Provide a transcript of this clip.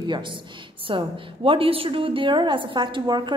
Years. So what used to do there as a factory worker?